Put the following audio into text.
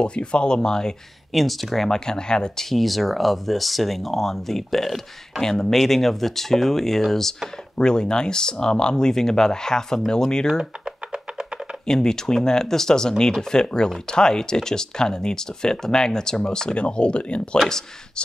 If you follow my Instagram, I kind of had a teaser of this sitting on the bed, and the mating of the two is really nice. I'm leaving about a half a millimeter in between that. This doesn't need to fit really tight, it just kind of needs to fit. The magnets are mostly going to hold it in place.